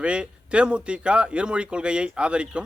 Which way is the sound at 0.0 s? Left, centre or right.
Right.